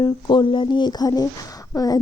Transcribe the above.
কল্যাণী এখানে।